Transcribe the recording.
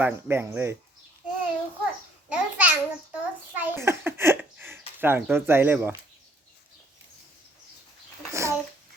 แบ่งเลย แล้วสั่งโต๊ะใส่ สั่งโต๊ะใจเลยบ่ ใส่